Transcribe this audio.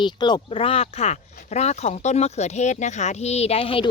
กลบรากค่ะ รากของต้นมะเขือเทศนะคะที่ได้ให้ดู